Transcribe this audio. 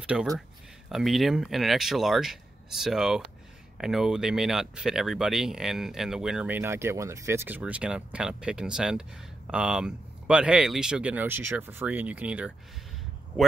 Left over, a medium and an extra large. So I know they may not fit everybody, and the winner may not get one that fits because we're just gonna kind of pick and send. But hey, at least you'll get an Oshee shirt for free, and you can either wear